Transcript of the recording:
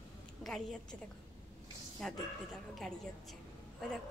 গাড়ি যাচ্ছে দেখো, না দেখবে দেখো গাড়ি যাচ্ছে, ওই দেখো।